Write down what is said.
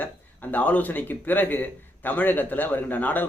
அந்த ஆலோசனைக்கு பிறகு தமிழகத்தில் வருகின்ற நாடாளுமன்ற